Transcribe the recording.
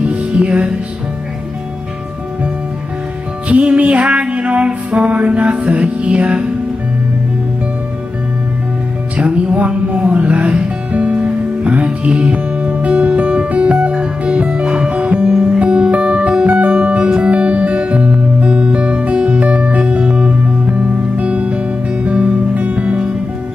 Years. Keep me hanging on for another year. Tell me one more lie, my dear.